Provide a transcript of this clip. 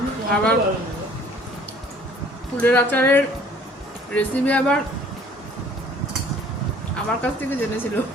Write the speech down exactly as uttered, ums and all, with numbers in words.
আবার ফুলের আচারের রেসিপি আবার আমার কাছ থেকে জেনেছিল।